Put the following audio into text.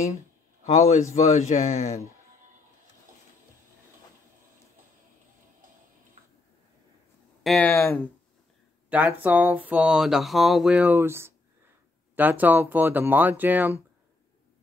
Hot Wheels version. And that's all for the Hot Wheels. That's all for the Mod Jam.